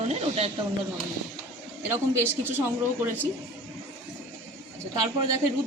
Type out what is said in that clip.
ওটা একটা অন্য ধরনের। এরকম বেশ কিছু সংগ্রহ করেছি। আচ্ছা, তারপরে দেখে।